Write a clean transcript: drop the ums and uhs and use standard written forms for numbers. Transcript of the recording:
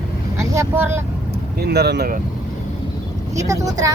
आणि ह्या पोरला? इंदिरानगर. इथंच उतरा.